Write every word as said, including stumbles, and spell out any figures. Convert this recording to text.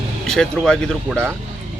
ಕ್ಷೇತ್ರವಾಗಿದ್ದರೂ ಕೂಡ.